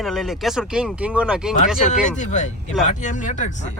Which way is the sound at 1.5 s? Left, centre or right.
Left.